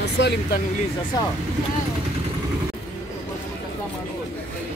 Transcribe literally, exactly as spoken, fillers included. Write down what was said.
Swali mtaniuliza, sawa? Sawa.